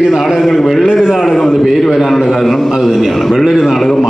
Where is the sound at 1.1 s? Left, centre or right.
Centre.